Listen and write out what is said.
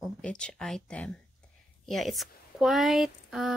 Of each item. Yeah, it's quite